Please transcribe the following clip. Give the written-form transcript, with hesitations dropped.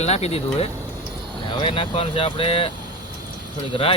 નાખી દીધું છે અને હવે નાખવાનું છે આપણે થોડીક રાઈ.